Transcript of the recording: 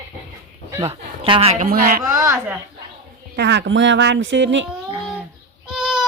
บ่ ลาวหากะเมือ บ่จ้ะ ลาวหากะเมือวานมื้อซืนนี้